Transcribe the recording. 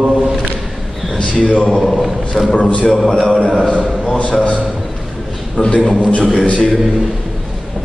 Se han pronunciado palabras hermosas, no tengo mucho que decir.